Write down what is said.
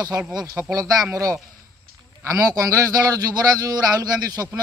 ସଫଳତା ଆମର ଆମ କଂଗ୍ରେସ ଦଳର ଯୁବରାଜ ରାହୁଲ ଗାନ୍ଧୀ ସ୍ୱପ୍ନ।